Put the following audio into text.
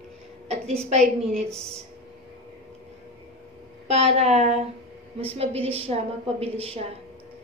At least 5 minutes. Para mas mabilis siya, mapabilis siya.